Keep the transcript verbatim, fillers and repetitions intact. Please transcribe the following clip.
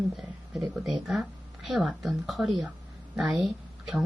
그리고 내가 해왔던 커리어, 나의 경험.